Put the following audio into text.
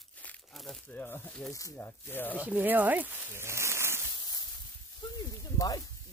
알았어요. 열심히 할게요. 열심히 해요. 예. 손님 이제 많이.